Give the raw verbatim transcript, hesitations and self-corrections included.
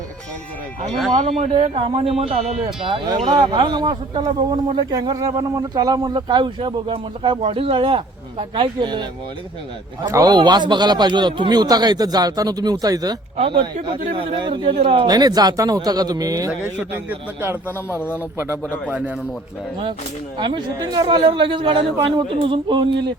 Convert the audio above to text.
आम्ही मॉलमध्ये कामानिमित्त आलेलो एका एवढा घाण वास त्याला बघून म्हटलं कँगर साहेबांना म्हणलं चला म्हणलं काय विषय बघा म्हणलं काय बॉडी जाळ्या काय काय केलं. अहो, वास बघायला पाहिजे होता. तुम्ही होता का इथं जाळताना? तुम्ही होता इथं? अहो, भटके कुत्रे बित्रे फिरते ते राव. नाही नाही जाताना होता का तुम्ही? लगेच शूटिंग तिथनं काढताना मर्दाना पटापटा पाणी आणून ओतलाय. मग आम्ही शूटिंग करायला आल्यावर लगेच गाड्याने पाणी ओतून उजून पळून गेले.